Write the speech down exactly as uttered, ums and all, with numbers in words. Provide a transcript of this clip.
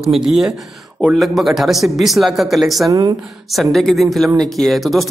में ली है और लगभग अठारह से बीस लाख का कलेक्शन संडे के दिन फिल्म ने किया है। तो दोस्तों।